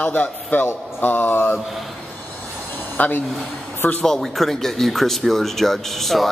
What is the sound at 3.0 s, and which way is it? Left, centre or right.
Speech, left.